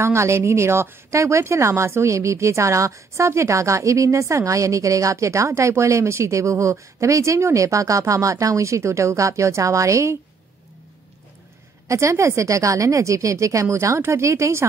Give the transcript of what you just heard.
င်းကလည်းနီးနေတော့တိုက်ပွဲဖြစ်လာမှစိုးရိမ်ပြီးပြေးကြတာစဖြစ်တာက AB 25ရက်နေ့ကလေးကဖြစ်တာတိုက်ပွဲလည်းမရှိသေးဘူးဟုတပိတ်ကျင်းမြို့နယ်ပကဖမှတာဝန်ရှိသူတအုပ်ကပြောကြားပါတယ်။အကြမ်းဖက်စစ်တပ်ကလက်နက်ကြီးဖြင့်ပစ်ခတ်မှုကြောင့်ထွက်ပြေးတိမ်းရှောင်